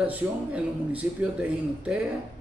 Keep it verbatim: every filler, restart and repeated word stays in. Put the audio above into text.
En los municipios de Jinotega.